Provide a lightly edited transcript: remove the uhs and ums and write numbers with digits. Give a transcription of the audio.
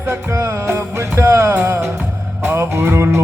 सकब जा। और।